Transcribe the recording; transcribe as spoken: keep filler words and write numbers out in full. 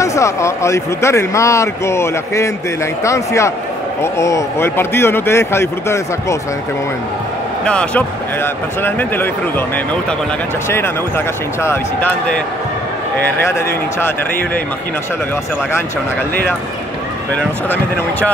A, a disfrutar el marco, la gente, la instancia, o, o, o el partido no te deja disfrutar de esas cosas en este momento? No, yo eh, personalmente lo disfruto, me, me gusta con la cancha llena, me gusta que haya hinchada visitante, eh, Regata tiene una hinchada terrible, imagino ya lo que va a ser la cancha, una caldera, pero nosotros también tenemos hinchada.